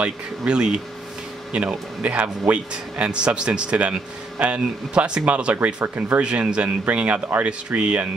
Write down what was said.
Like really, you know, they have weight and substance to them. And plastic models are great for conversions and bringing out the artistry and